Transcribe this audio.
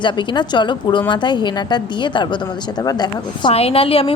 যাবে কিনা। চলো পুরো মাথায় হেনাটা দিয়ে তারপর তোমাদের সাথে আবার দেখা করছি। ফাইনালি আমি।